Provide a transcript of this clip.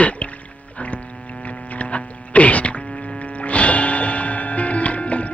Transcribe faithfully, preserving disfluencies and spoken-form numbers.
Please.